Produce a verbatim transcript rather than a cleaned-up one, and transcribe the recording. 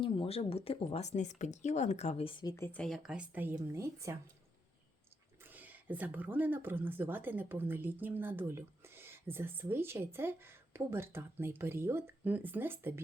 Може бути у вас несподіванка, висвітиться якась таємниця. Заборонено прогнозувати неповнолітнім на долю. Зазвичай це пубертатний період з нестабільним.